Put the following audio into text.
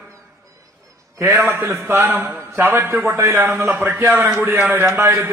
കേരളത്തിൽ സ്ഥാനം ചവറ്റുകൊട്ടയിലാണെന്നുള്ള പ്രഖ്യാപനം കൂടിയാണ്.